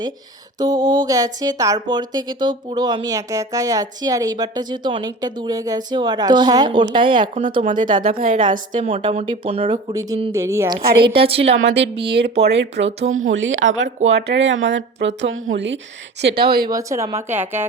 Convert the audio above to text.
তো ও গেছে, তারপর থেকে তো পুরো আমি একা একাই আছি। আর এইবারটা যেহেতু অনেকটা দূরে গেছে, ও আর তো হ্যাঁ, ওটাই এখনও তোমাদের দাদা ভাইয়ের আসতে মোটামুটি 15-20 দিন দেরি আছে। আর এটা ছিল আমাদের বিয়ের পরের প্রথম হোলি, আবার কোয়ার্টারে আমার প্রথম হোলি, সেটাও এই বছর আমাকে একা।